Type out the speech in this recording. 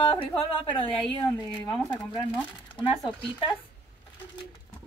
Frijol va, pero de ahí donde vamos a comprar, ¿no? Unas sopitas.